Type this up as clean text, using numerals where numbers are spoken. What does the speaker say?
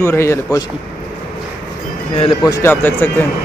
है ये लेपोश की, ये लेपोश की आप देख सकते हैं।